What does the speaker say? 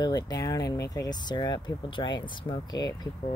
Boil it down and make like a syrup. People dry it and smoke it. People